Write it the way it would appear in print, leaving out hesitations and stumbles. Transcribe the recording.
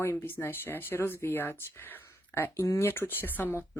Moim biznesie, się rozwijać i nie czuć się samotną.